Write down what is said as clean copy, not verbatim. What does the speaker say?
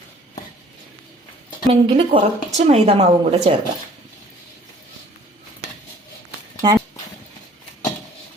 എങ്കിൽ കുറച്ച് മൈദമാവും കൂടെ ചേർക്കാം. ഞാൻ.